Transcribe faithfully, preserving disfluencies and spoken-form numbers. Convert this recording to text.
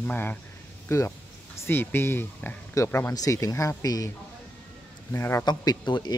มาเกือบ สี่ ปีนะเกือบประมาณ สี่ถึงห้า ปี นะเราต้องปิดตัวเอง